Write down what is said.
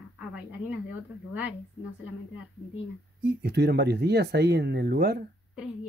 A bailarinas de otros lugares, no solamente de Argentina. ¿Y estuvieron varios días ahí en el lugar? 3 días.